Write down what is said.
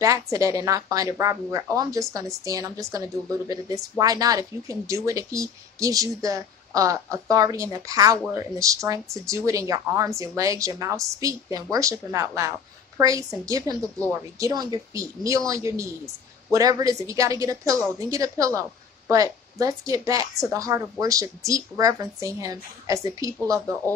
Back to that and not find a robbery where, oh, I'm just going to stand, I'm just going to do a little bit of this. Why not? If you can do it, if he gives you the authority and the power and the strength to do it in your arms, your legs, your mouth, speak, then worship him out loud. Praise him, give him the glory, get on your feet, kneel on your knees, whatever it is. If you got to get a pillow, then get a pillow. But let's get back to the heart of worship, deep reverencing him as the people of the old.